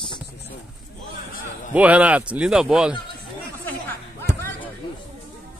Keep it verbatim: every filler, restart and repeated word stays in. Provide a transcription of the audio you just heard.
Boa, Renato. Linda bola.